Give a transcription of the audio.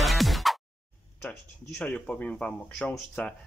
Cześć, dzisiaj opowiem Wam o książce.